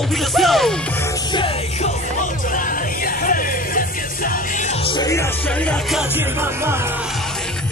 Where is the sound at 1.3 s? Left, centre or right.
Centre.